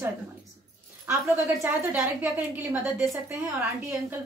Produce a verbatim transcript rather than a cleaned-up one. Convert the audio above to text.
आप लोग अगर चाहे तो डायरेक्ट भी आकर इनके लिए मदद दे सकते हैं और आंटी अंकल।